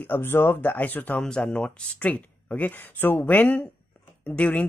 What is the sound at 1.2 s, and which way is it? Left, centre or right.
Speech, centre.